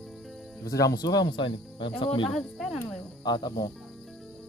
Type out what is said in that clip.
Você já almoçou ou vai almoçar ainda? Vai almoçar comigo? Eu tava esperando eu. Ah, tá bom.